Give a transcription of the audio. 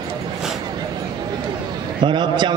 और अब।